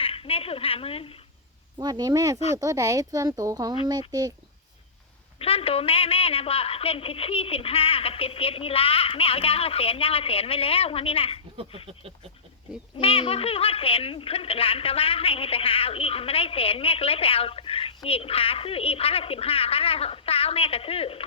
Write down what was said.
แม่ถือ50,000 งวดนี้แม่ซื้อตัวใดส่วนตัวของแม่ติ๊ก ส่วนตัวแม่แม่นะบ่เล่น14 15กับ77นี่ละแม่เอาอย่างละแสนอย่างละแสนไว้แล้ววันนี้นะ แม่บ่ซื้อฮอดแสนเพิ่นกับหลานก็ว่าให้ไปหาเอาอีกไม่ได้แสนแม่ก็เลยไปเอาอีกหาซื้ออีกพันละ15พันละ20แม่ก็ซื้อ